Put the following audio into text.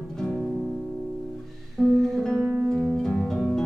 (no speech)